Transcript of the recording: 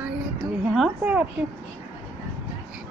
यहाँ पे आपके।